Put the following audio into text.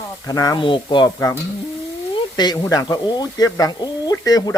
คะน้าหมูกรอบครับ เตะหูดังค่อย โอ้ เจ็บดัง โอ้ เตะหูดัง